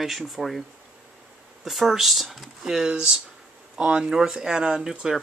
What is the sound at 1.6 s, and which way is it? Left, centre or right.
Speech, centre.